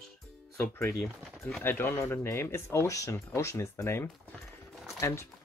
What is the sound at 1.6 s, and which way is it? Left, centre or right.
Speech, left.